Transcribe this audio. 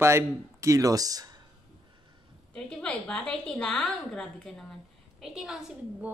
kilos. 35 ba? 30 lang. Grabe ka naman. 30 lang si Big Boy.